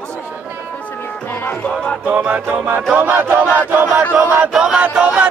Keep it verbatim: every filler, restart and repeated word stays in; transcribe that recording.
Toma, toma, toma, toma, toma, toma, toma, toma.